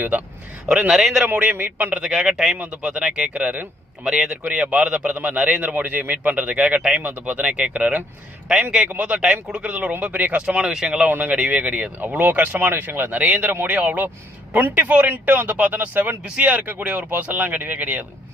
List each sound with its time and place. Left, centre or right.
0.9 s speech: centre
1.3 s speech: right
2.0 s speech: centre
2.6 s speech: right
4.0 s speech: centre
7.0 s speech: right
10.4 s speech: centre
11.1 s speech: right
16.8 s speech: centre